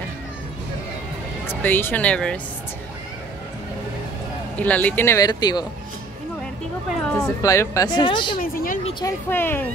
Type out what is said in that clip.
Expedition Everest. Y Lali tiene vértigo. Tengo vértigo, pero This is Flight of Passage. Pero algo que me enseñó el Michel fue.